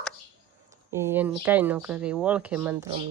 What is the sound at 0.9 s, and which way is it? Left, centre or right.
Speech, centre.